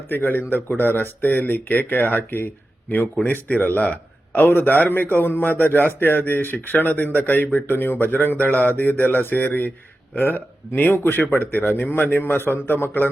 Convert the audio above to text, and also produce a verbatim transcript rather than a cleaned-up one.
ವಿದ್ಯಾರ್ಥಿಗಳಿಂದ ಕೂಡ ರಸ್ತೆಯಲ್ಲಿ ಕೇಕೆ ಹಾಕಿ ನೀವು ಕುಣಿಸ್ತೀರಲ್ಲ, ಅವರು ಧಾರ್ಮಿಕ ಉನ್ಮಾದ ಜಾಸ್ತಿ ಆದಿ ಶಿಕ್ಷಣದಿಂದ ಕೈ ಬಿಟ್ಟು ನೀವು ಬಜರಂಗ ದಳ ಅದು ಇದೆಲ್ಲ ಸೇರಿ ಆ, ನೀವು ಖುಷಿ ಪಡ್ತೀರಾ? ನಿಮ್ಮ ನಿಮ್ಮ ಸ್ವಂತ ಮಕ್ಕಳನ್ನ.